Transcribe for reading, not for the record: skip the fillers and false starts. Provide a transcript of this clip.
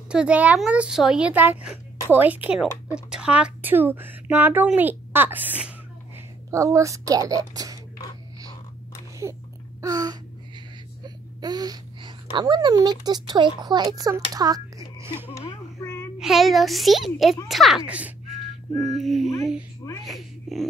Today I'm going to show you that toys can talk to not only us. But let's get it. I'm going to make this toy quite some talk. Hello, see? It talks.